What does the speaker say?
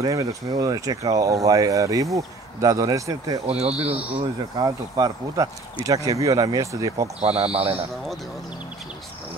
Vrijeme dok sam ovdje čekao ribu da donesete, on je obilazio kantu par puta i čak je bio na mjestu gdje je pokopana malena. Da, ode, on često.